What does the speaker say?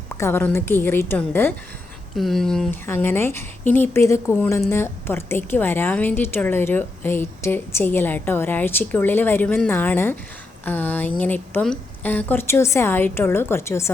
കവറൊന്ന് കീറിയിട്ടുണ്ട്. അങ്ങനെ ഇനിയിപ്പോൾ ഇത് കൂണൊന്ന് പുറത്തേക്ക് വരാൻ വേണ്ടിയിട്ടുള്ളൊരു വെയിറ്റ് ചെയ്യലാട്ടോ. ഒരാഴ്ചയ്ക്കുള്ളിൽ വരുമെന്നാണ്. ഇങ്ങനെ ഇപ്പം കുറച്ച് ദിവസമേ ആയിട്ടുള്ളൂ. കുറച്ച് ദിവസം.